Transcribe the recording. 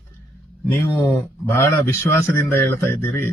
ನೀವು ಬಹಳ ವಿಶ್ವಾಸದಿಂದ ಹೇಳ್ತಾ ಇದ್ದೀರಿ.